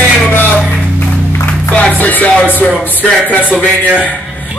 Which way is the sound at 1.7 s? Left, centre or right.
Left.